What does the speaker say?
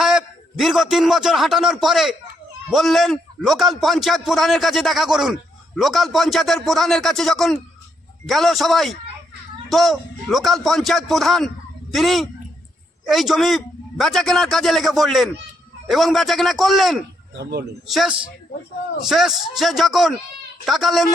সাহেব দীর্ঘ 3 বছর হাঁটানোর পরে বললেন লোকাল পঞ্চায়েত প্রধানের কাছে দেখা করুন। লোকাল পঞ্চায়েতের প্রধানের কাছে যখন গেল সবাই, তো লোকাল পঞ্চায়েত প্রধান তিনি এই জমি বেচা কেনার কাজে লেগে পড়লেন এবং বেচা কেনা করলেন। শেষ শেষ সে যখন টাকা লেনদেন।